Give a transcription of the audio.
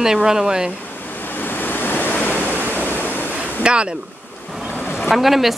They run away. Got him. I'm gonna miss.